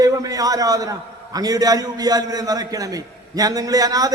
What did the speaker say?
ദൈവമേ ആരാധന. അങ്ങയുടെ അരൂപിയാൽ ഇവരെ നിറയ്ക്കണമേ. ഞാൻ നിങ്ങളെ അനാഥ.